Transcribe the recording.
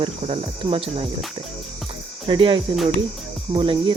ಕೊಡಲ್ಲ, ತುಂಬ ಚೆನ್ನಾಗಿರುತ್ತೆ. ರೆಡಿ ಆಯಿತು ನೋಡಿ ಮೂಲಂಗಿ.